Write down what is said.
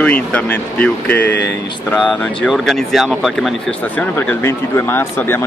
Su internet più che in strada, in giro organizziamo qualche manifestazione perché il 22 marzo abbiamo